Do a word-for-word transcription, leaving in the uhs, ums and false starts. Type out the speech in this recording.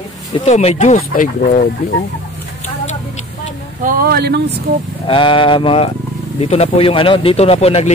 Ito, may juice. Ay, grabe, oh. Oo, limang scoop. Ah, mga, dito na po yung ano, dito na po nagli